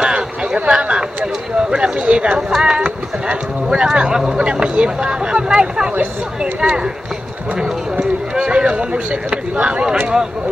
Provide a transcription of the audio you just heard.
係個花嘛？嗰啲乜嘢㗎？嗰啲乜嘢花？嗰個咪花一束嚟㗎。死啦！我冇識嗰啲花喎。